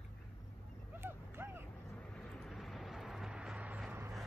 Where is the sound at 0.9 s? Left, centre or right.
Centre.